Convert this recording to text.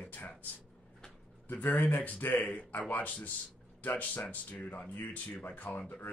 Intense. The very next day, I watched this Dutchsinse dude on YouTube. I call him the